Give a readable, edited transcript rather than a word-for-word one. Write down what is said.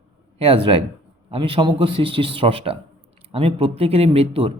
হে আজরাইল, আমি সমগ্র সৃষ্টির স্রষ্টা। আমি প্রত্যেকেরই মৃত্যুর